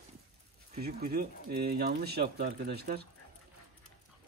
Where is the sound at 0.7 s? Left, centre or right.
Right.